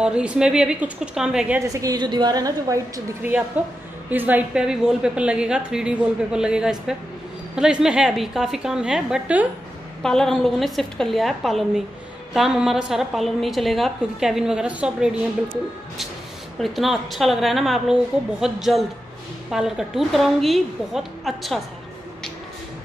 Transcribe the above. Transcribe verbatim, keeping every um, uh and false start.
और इसमें भी अभी कुछ कुछ काम रह गया है, जैसे कि ये जो दीवार है ना जो वाइट दिख रही है आपको, इस वाइट पे अभी वॉलपेपर लगेगा, three D wallpaper लगेगा इस पर। मतलब इसमें है अभी काफ़ी काम है, बट पार्लर हम लोगों ने शिफ्ट कर लिया है पार्लर में। काम हमारा सारा पार्लर में ही चलेगा क्योंकि कैबिन वगैरह सब रेडी हैं बिल्कुल। और इतना अच्छा लग रहा है ना, मैं आप लोगों को बहुत जल्द पार्लर का टूर कराऊंगी, बहुत अच्छा सा।